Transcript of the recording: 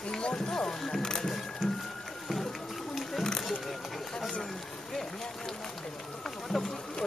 妹は女の子。